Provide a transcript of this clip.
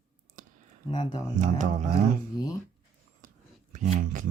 Na dole. Na dole. Drugi. Pięknie.